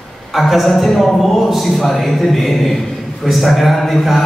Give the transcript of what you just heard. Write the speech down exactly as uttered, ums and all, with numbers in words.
A Casatenovo si fa rete bene, questa grande casa.